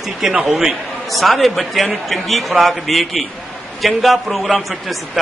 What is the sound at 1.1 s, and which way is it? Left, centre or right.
A man's voice, centre.